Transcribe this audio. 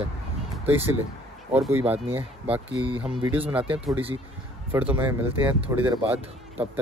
तो इसलिए और कोई बात नहीं है। बाकी हम वीडियोस बनाते हैं थोड़ी सी, फिर तुम्हें मिलते हैं थोड़ी देर बाद, तब तक।